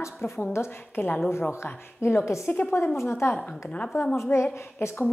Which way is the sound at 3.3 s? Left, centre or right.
Left.